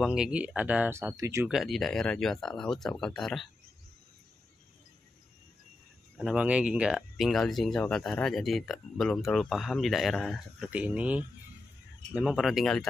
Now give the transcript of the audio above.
Bang Egi ada satu juga di daerah Juata Laut, sahabat Kaltara. Karena Bang Egi nggak tinggal di sini sahabat Kaltara, jadi belum terlalu paham di daerah seperti ini. Memang pernah tinggal di